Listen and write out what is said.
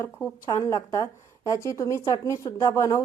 खूप छान लागतात. याची तुम्ही चटणीसुद्धा बनवू.